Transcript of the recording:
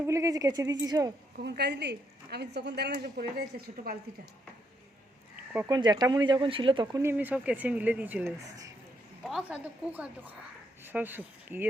ভুলে গেছি, কেচে দিয়েছি সব। কখন কাজলি? আমি তখন দেখলাম যে পড়ে রয়েছে ছোট বালতিটা। কখন জ্যাঠামণি যখন ছিল তখনই আমি সব কেচে মিলে দিয়ে চলে এসেছি। সব শুকিয়ে।